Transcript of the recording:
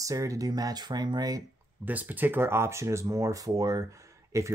Necessary to do match frame rate. This particular option is more for if you're